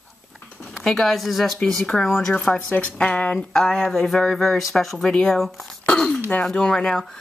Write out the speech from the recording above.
Hey guys, this is SPC Current 1056, and I have a very, very special video that I'm doing right now.